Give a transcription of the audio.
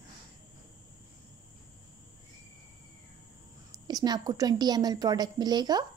इसमें आपको 20 ml product मिलेगा।